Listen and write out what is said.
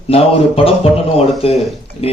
நான் ஒரு படம் பண்ணணும் அடுத்து. நீ.